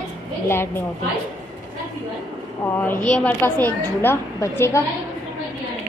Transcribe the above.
Light नहीं होती। और ये हमारे पास है एक झूला बच्चे का।